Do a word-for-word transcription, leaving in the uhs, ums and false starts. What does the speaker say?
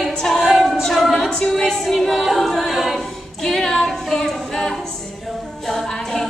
Time, try not to waste any more of mine. Get out of here fast. I hate.